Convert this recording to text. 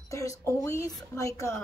There's always like a